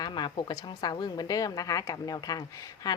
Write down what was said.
มาพบกับช่องสาววึ่งเหมือนเดิมนะคะ กับแนวทางฮา